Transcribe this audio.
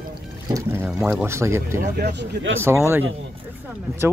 Mana moy boshlab ketdi. Assalomu alaykum. Necha?